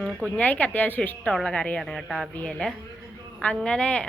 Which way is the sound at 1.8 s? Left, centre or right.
Centre.